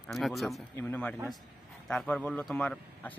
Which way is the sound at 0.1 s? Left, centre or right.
Centre.